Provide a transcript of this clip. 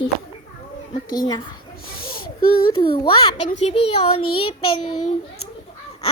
เมื่อกี้นะ คือถือว่าเป็นคลิปวิดีโอนี้เป็น